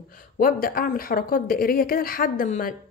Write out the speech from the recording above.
وابدا اعمل حركات دائريه كده لحد ما.